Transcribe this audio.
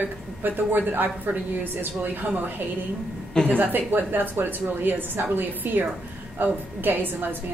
But the word that I prefer to use is really homo-hating, because I think that's what it really is. It's not really a fear of gays and lesbians.